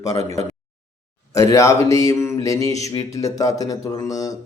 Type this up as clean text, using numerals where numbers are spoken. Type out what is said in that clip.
പറഞ്ഞു. രാവിലെയും ലെനീഷ് വീട്ടിലെത്താത്തതിനെ തുടർന്ന്